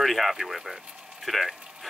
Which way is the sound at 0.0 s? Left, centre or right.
Centre.